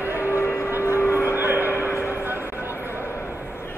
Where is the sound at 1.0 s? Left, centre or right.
Left.